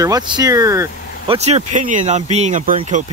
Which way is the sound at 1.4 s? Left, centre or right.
Right.